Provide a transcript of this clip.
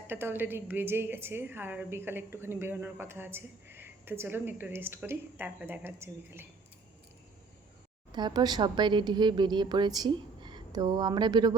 4টা তো অলরেডি বেজেই গেছে, আর বিকালে একটুখানি বেরোনোর কথা আছে। তো চলুন একটু রেস্ট করি, তারপর দেখা হচ্ছে বিকালে। তারপর সবাই রেডি হয়ে বেরিয়ে পড়েছি। তো আমরা বেরোবো।